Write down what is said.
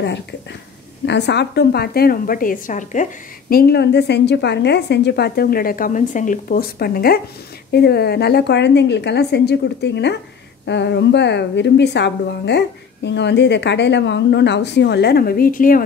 இருக்குது. நான் சாப்பிட்டும் பார்த்தேன், ரொம்ப டேஸ்ட்டாக இருக்குது. நீங்களும் வந்து செஞ்சு பாருங்கள். செஞ்சு பார்த்து உங்களோட கமெண்ட்ஸ் எங்களுக்கு போஸ்ட் பண்ணுங்கள். இது நல்லா குழந்தைங்களுக்கெல்லாம் செஞ்சு கொடுத்தீங்கன்னா ரொம்ப விரும்பி சாப்பிடுவாங்க. நீங்கள் வந்து இதை கடையில் வாங்கணும்னு அவசியம் இல்லை, நம்ம வீட்லேயே.